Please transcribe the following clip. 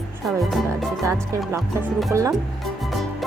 সবাই ভালো আছি। তো আজকের ব্লগটা শুরু করলাম।